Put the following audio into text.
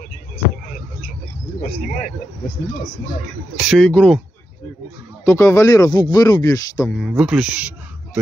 Всю игру. Только, Валера, звук вырубишь, там, выключишь.